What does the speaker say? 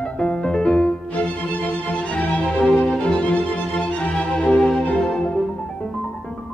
(no speech)